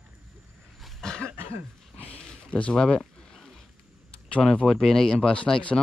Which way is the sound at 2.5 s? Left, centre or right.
Left.